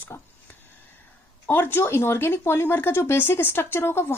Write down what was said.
उसका। और जो इनऑर्गेनिक पॉलीमर का जो बेसिक स्ट्रक्चर होगा।